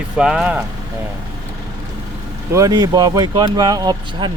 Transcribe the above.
ฟ้า ตัวนี้บอกไว้ก่อนว่าออปชั่น